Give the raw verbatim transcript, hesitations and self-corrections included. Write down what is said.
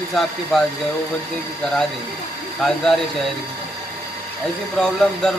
साहब के पास गए, वो बोलते कि करा देंगे, खासदार है शहर की। ऐसी प्रॉब्लम दर।